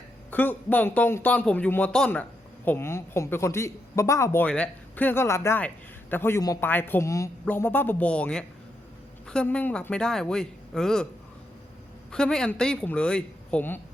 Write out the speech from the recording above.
คือบอกตรงตอนผมอยู่มต้นอ่ะ ผมเป็นคนที่บ้าๆบอยแล้วเพื่อนก็รับได้ แต่พออยู่มปลายผมลองมาบ้าๆบอๆอย่างเงี้ย เพื่อนแม่งรับไม่ได้เว้ยเออ เพื่อนไม่ anti ผมเลย ผม